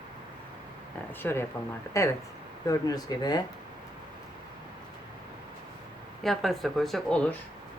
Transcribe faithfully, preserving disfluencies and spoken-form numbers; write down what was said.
Evet, şöyle yapalım arkadaşlar. Evet. Gördüğünüz gibi yaprak da koyacak olur.